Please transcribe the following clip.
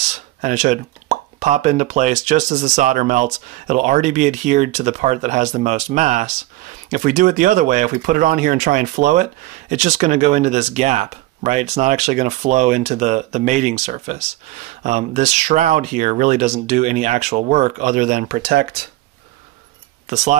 And it should pop into place just as the solder melts. It'll already be adhered to the part that has the most mass. If we do it the other way, if we put it on here and try and flow it, it's just going to go into this gap, right? It's not actually going to flow into the mating surface. This shroud here really doesn't do any actual work other than protect the slide.